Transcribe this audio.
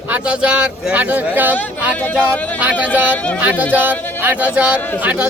8000, 8000, 8000, 8000, 8000, 8000, 8000।